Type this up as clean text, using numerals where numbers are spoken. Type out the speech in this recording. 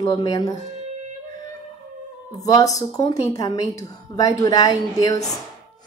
Filomena. Vosso contentamento vai durar em Deus.